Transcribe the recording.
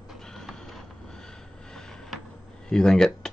You then get